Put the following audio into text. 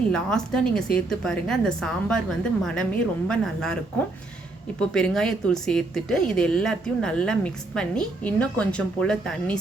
லாஸ்ட்டாக நீங்கள் சேர்த்து பாருங்கள், அந்த சாம்பார் வந்து மணமே ரொம்ப நல்லாயிருக்கும். இப்போ பெருங்காயத்தூள் சேர்த்துட்டு இது எல்லாத்தையும் நல்லா மிக்ஸ் பண்ணி இன்னும் கொஞ்சம் போல் தண்ணி.